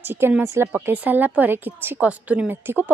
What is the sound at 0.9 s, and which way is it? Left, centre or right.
A woman's voice, right.